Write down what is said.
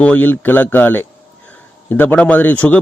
கோயில் கிழக்காலே. இந்த படம் மதுரை.